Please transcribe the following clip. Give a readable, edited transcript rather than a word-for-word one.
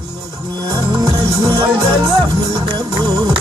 Necmiyen, Necmiyen de bu.